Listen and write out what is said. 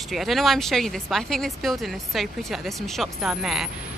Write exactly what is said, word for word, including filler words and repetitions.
Street. I don't know why I'm showing you this, but I think this building is so pretty. Like, there's some shops down there.